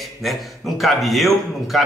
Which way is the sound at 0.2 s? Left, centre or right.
Centre.